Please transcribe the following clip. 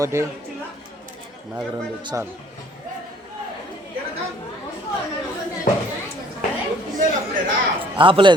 ఒకటి, నాకు రెండు చాలు. ఆపలేదు.